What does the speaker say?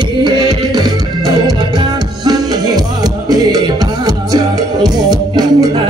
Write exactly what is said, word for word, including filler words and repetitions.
ตัวนาท่านที่ว่าเมตตา โอ้กรุณา